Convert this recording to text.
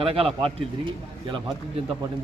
రకరకాల పార్టీలు తిరిగి ఇలా భారతీయ జనతా పార్టీ.